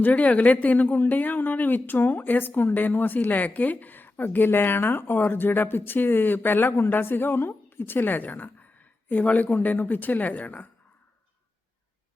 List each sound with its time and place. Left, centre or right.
0.0 s speech: left